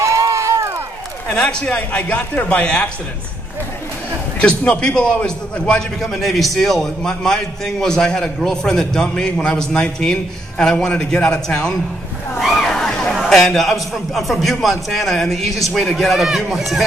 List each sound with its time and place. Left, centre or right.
0.0 s run: right
1.3 s a man's voice: centre
4.4 s a man's voice: centre